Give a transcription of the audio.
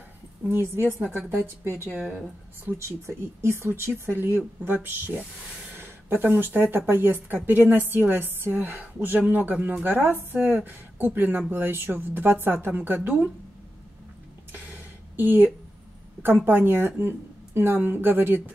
Неизвестно, когда теперь случится и случится ли вообще. Потому что эта поездка переносилась уже много-много раз. Куплена была еще в 2020 году. И компания нам говорит,